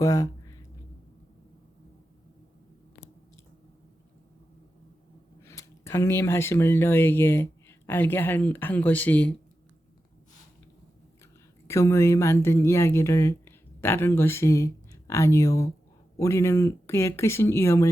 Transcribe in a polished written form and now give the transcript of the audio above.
강림하심을 너에게 알게 한 것이 교묘히 만든 이야기를 따른 것이 아니요 우리는 그의 크신 위엄을.